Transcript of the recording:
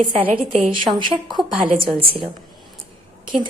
স্যালারিতে সংসার খুব ভালো চলছিল, কিন্তু।